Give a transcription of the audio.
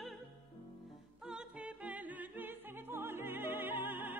Par tes belles nuits étoilées.